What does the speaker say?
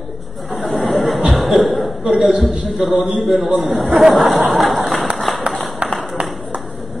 Markaasuu shankarooniyin bay noqonaysaa.